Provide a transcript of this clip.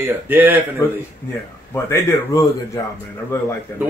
Definitely. But, yeah, but they did a really good job, man. I really like that. The